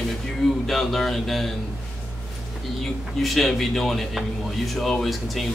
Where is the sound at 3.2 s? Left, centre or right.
Centre.